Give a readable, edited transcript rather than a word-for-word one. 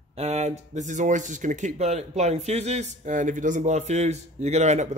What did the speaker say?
And this is always just going to keep blowing fuses, and if it doesn't blow a fuse, you're going to end up with